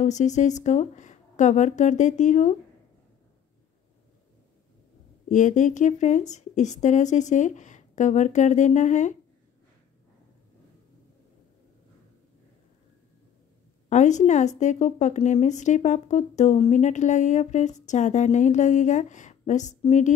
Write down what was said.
उसी से इसको कवर कर देती हूँ। ये देखिए फ्रेंड्स, इस तरह से इसे कवर कर देना है। और इस नाश्ते को पकने में सिर्फ आपको 2 मिनट लगेगा फ्रेंड्स, ज़्यादा नहीं लगेगा। बस मीडियम।